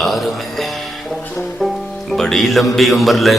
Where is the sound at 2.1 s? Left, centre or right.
Centre.